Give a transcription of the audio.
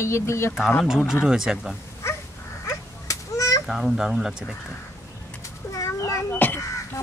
দারুণ ঝুরঝুরে হয়েছে একদম, দারুণ দারুণ লাগছে দেখতে।